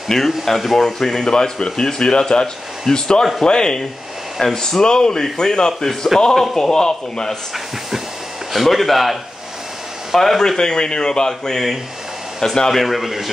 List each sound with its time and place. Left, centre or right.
0.1 s speech: centre
8.5 s a man's voice: centre
10.6 s speech: left
12.6 s a man's voice: centre